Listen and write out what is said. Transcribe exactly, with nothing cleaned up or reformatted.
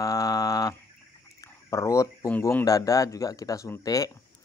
Perut, punggung, dada juga kita suntik.